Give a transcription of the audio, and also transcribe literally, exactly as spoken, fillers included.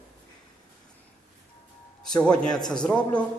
Сьогодні я це зроблю.